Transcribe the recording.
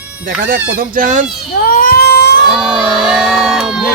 দেখা যাক প্রথম চান্স।